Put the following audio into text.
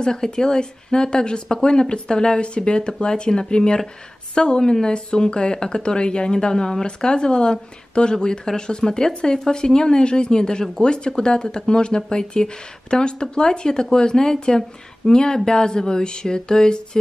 Захотелось. Но я также спокойно представляю себе это платье, например, с соломенной сумкой, о которой я недавно вам рассказывала. Тоже будет хорошо смотреться и в повседневной жизни, и даже в гости куда-то так можно пойти. Потому что платье такое, знаете, не обязывающее. То есть